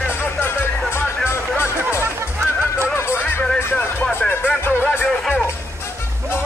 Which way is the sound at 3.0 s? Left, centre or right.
Left.